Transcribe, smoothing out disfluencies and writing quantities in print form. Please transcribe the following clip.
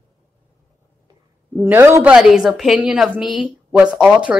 Nobody's opinion of me was altered.